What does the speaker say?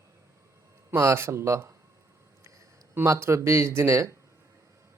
মাশাআল্লাহ, মাত্র 20 দিনে।